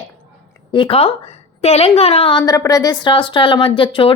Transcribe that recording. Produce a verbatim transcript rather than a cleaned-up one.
ఇక తెలంగాణ, ఆంధ్రప్రదేశ్ రాష్ట్రాల మధ్య చోటు.